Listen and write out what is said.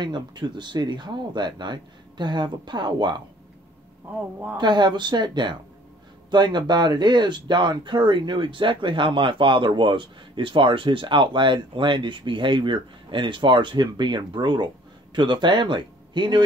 Them to the city hall that night to have a powwow. Oh, wow. To have a sit down. Thing about it is, Don Curry knew exactly how my father was as far as his outlandish behavior and as far as him being brutal to the family. He knew.